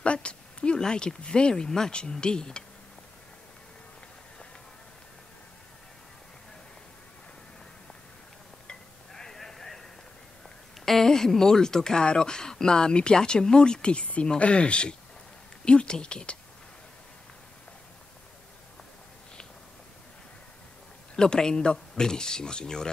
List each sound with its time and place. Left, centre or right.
0.0 s speech: left
8.6 s a sound: centre
10.9 s speech: centre
21.2 s speech: centre